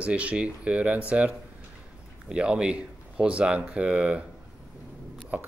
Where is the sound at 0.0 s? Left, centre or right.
Right.